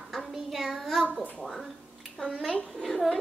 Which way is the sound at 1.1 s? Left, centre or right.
Right.